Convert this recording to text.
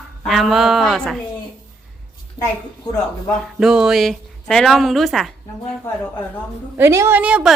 งามบ่สะ ได้คู่ดอกอยู่บ่ โดยใส่ลองมึงดูสะ น้ำเมื่อนคอยดอกเออลองดู เออนี่เปิด